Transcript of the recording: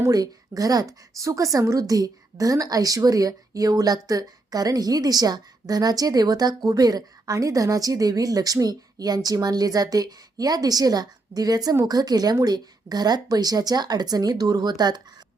मुळे घरात सुख समृद्धी, धन ऐश्वर येऊ लागतं, कारण ही दिशा धनाचे देवता कुबेर आणि धनाची देवी लक्ष्मी यांची मानली जाते. या दिशेला दिव्याचं मुख केल्यामुळे घरात पैशाच्या अडचणी दूर होतात.